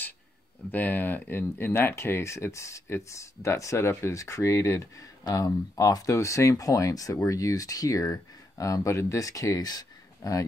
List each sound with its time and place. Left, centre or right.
0.7 s speech: left
4.9 s speech: left
6.1 s speech: left